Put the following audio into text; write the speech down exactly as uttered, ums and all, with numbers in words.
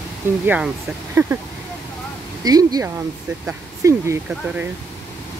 Индианцы. Индианцы, да, с Индии которые.